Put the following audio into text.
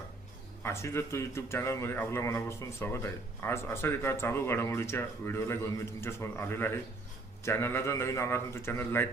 Ashish Datta YouTube चॅनलमध्ये आपलं मनापासून स्वागत आहे. आज असंच एका चालू घडामोडीच्या व्हिडिओला घेऊन मी तुमच्यासमोर आलेलो आहे. चॅनलला जर नवीन आला असेल तर चॅनल लाईक.